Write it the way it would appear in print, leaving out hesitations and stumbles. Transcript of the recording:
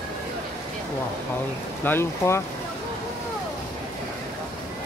哇，好兰花。